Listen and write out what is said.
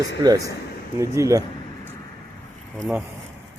Сплять. Неділя. Вона.